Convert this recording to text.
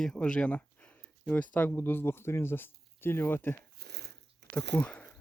Ожина. І ось так буду з двох сторін застілювати таку.